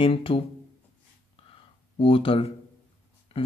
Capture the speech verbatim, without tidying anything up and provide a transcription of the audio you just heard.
Into water.